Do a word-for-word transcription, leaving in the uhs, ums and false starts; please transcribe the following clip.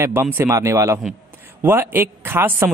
बम से मारने वाला हूँ। वह एक खास।